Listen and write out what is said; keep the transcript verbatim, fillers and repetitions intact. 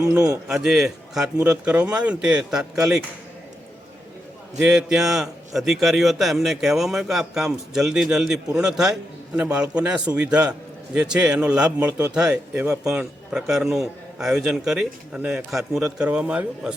કામનું આજે ખાતમુહૂર્ત કરવામાં આવ્યું ને તે તાત્કાલિક જે ત્યાં અધિકારીઓ હતા એમને કહેવામાં આવ્યું કે આ કામ જલ્દી જલ્દી પૂર્ણ થાય અને બાળકોને આ સુવિધા જે છે એનો લાભ મળતો થાય એવા પણ પ્રકારનું આયોજન કરી અને ખાતમુહૂર્ત કરવામાં આવ્યું.